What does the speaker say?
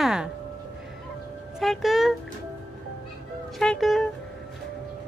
살크, 샬크.